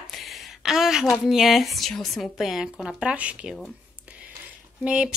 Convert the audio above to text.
A hlavně, z čeho jsem úplně jako na prášky, jo. Mi